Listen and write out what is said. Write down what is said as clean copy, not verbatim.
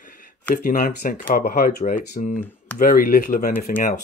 59% carbohydrates and very little of anything else.